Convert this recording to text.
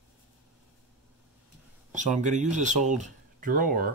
So I'm going to use this old drawer.